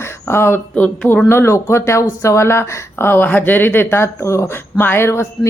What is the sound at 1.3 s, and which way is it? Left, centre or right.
Speech, left.